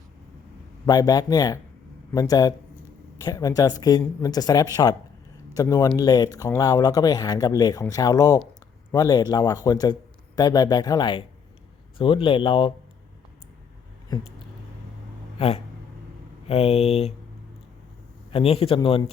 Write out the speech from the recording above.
Buyback เนี่ย มันจะ snapshot จำนวน rate ของเราแล้วก็ไปหารกับ rate ของชาวโลก ว่า rate เราอ่ะควรจะได้ buyback เท่าไหร่ สมมติ rate เรา อ่ะ ไอ อันนี้คือจำนวน